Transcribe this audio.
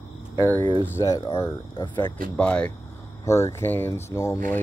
Areas that are affected by hurricanes normally.